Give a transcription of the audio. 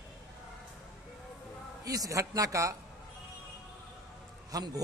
इस घटना का हम।